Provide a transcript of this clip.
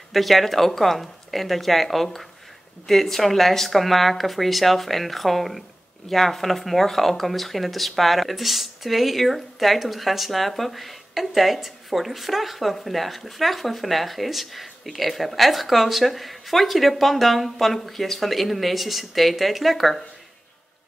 Dat jij dat ook kan. En dat jij ook zo'n lijst kan maken voor jezelf en gewoon, ja, vanaf morgen al kan beginnen te sparen. Het is 2 uur, tijd om te gaan slapen. En tijd voor de vraag van vandaag. De vraag van vandaag is, die ik even heb uitgekozen. Vond je de pandan pannenkoekjes van de Indonesische theetijd lekker?